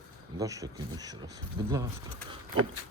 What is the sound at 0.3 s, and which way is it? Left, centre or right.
Speech, centre.